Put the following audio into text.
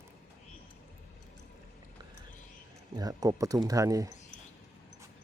นี่ฮะกบปทุมธานี